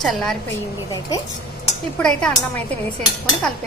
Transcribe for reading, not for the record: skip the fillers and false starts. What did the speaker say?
చల్లారిపోయింది ఇదైతే. ఇప్పుడైతే అన్నం అయితే వేసేసుకొని కలిపే.